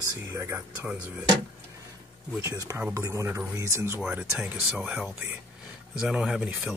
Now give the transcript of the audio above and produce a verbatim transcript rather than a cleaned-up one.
See, I got tons of it, which is probably one of the reasons why the tank is so healthy, because I don't have any filters.